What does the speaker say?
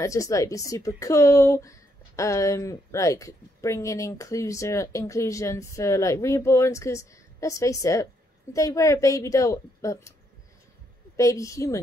Just like be super cool, like bringing inclusion for like reborns, because let's face it, they were baby doll, baby human.